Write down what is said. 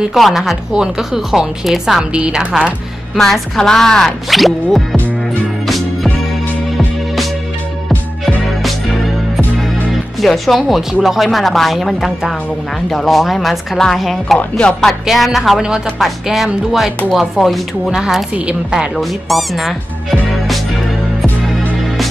ก่อนนะคะทุกคนก็คือของเคส 3D นะคะมาสคาร่าคิ้ว เดี๋ยวช่วงหัวคิ้วเราค่อยมาระบายให้มันจางๆลงนะเดี๋ยวรอให้มาสคาร่าแห้งก่อนเดี๋ยวปัดแก้มนะคะวันนี้ว่าจะปัดแก้มด้วยตัว For You Too นะคะ 4M8 Lollipop นะ